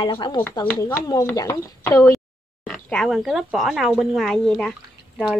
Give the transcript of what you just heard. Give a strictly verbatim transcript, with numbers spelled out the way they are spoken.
Là khoảng một tuần thì ngót môn vẫn tươi, cạo bằng cái lớp vỏ nâu bên ngoài gì nè. Rồi.